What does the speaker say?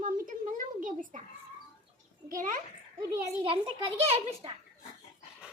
మమ్మీతో మళ్ళీ ముగ్గేపిస్తా, ఓకేనా? ఇదంతా కడిగి వేపిస్తా.